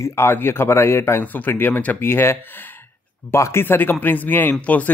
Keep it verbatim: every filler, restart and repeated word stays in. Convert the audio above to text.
आज ये खबर आई है, टाइम्स ऑफ इंडिया में छपी है। बाकी सारी कंपनीज भी हैं, इन्फोसिस।